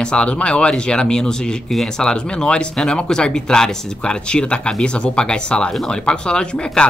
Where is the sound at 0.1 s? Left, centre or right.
Left.